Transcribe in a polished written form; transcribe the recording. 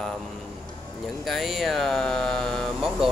Những cái món đồ.